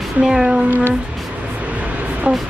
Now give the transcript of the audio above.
Merong, oh,